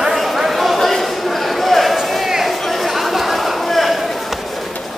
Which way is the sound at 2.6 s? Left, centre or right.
Centre.